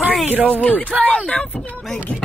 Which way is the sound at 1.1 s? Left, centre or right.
Left.